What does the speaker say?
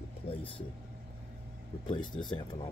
Replace it. Replace this Amphenol